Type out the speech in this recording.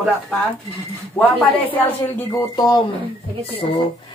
Wala pa. Wa pa na si Alshil gigutom. So,